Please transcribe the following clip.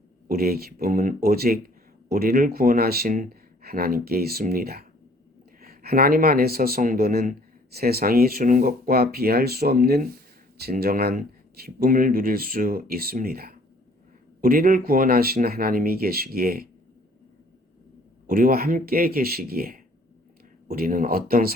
우리의 기쁨은 오직 우리를 구원하신 하나님께 있습니다. 하나님 안에서 성도는 세상이 주는 것과 비할 수 없는 진정한 기쁨을 누릴 수 있습니다. 우리를 구원하신 하나님이 계시기에, 우리와 함께 계시기에 우리는 어떤